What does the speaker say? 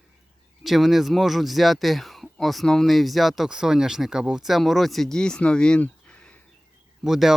Чи вони зможуть взяти основний взяток соняшника, бо в цьому році дійсно він буде.